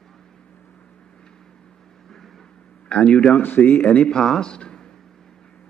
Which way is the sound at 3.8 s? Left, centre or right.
Left.